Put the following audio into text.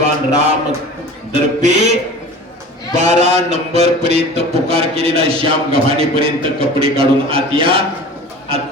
Ram दर्पे 12 number पर्यंत पुकार केलेला श्याम गव्हाणीपर्यंत कपडे काढून आत या.